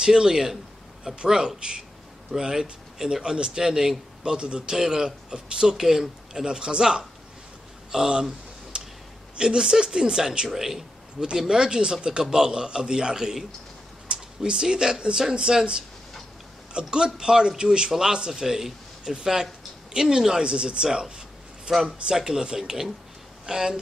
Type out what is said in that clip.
Aristotelian approach, right, in their understanding both of the Torah, of Psukim, and of Chazal. In the 16th century, with the emergence of the Kabbalah of the Ari, we see that in a certain sense, a good part of Jewish philosophy, in fact, immunizes itself from secular thinking, and